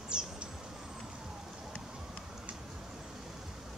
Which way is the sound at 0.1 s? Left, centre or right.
Centre.